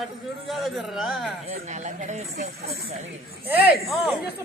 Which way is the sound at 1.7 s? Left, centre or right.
Right.